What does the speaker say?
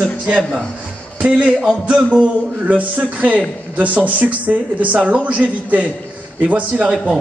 Piemme. Quel est en deux mots le secret de son succès et de sa longévité? Et voici la réponse.